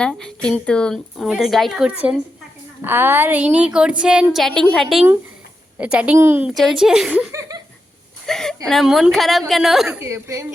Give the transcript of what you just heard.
কিন্তু আমাদের গাইড করছেন, আর ইনি করছেন চ্যাটিং ফ্যাটিং, চ্যাটিং চলছে। ওনার মন খারাপ কেন?